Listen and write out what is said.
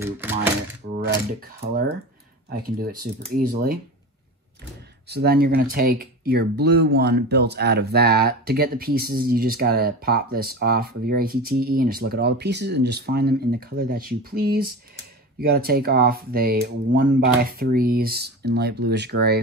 My red color, I can do it super easily. So then you're going to take your blue one built out of that. To get the pieces, you just got to pop this off of your ATTE and just look at all the pieces and just find them in the color that you please. You got to take off the 1x3s in light bluish gray.